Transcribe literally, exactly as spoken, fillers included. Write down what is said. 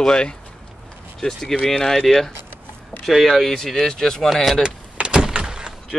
Away, just to give you an idea, show you how easy it is, just one-handed.